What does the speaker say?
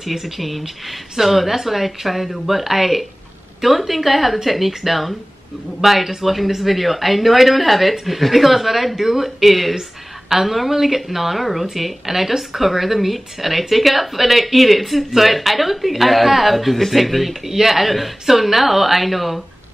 Taste a change. So that's what I try to do, but I don't think I have the techniques down by just watching this video. I know I don't have it because what I do is I normally get naan or roti and I just cover the meat and I take it up and I eat it. So I don't think I have the technique. Yeah, I don't. So now I know.